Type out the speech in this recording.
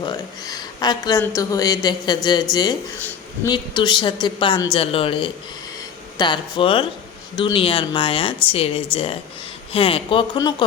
হয়। আক্রান্ত হয়ে দেখা যায় যে মৃত্যুর সাথে পাঞ্জা লড়ে, তারপর দুনিয়ার মায়া ছেড়ে যায়। হ্যাঁ, কখনো।